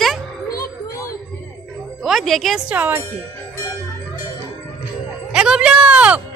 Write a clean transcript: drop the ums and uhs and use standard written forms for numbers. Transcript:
ওই দেখে এসছো আবার কি? এ গুবলু।